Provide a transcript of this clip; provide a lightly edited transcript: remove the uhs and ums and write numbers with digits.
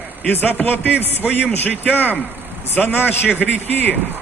І заплатив своїм життям за наші гріхи.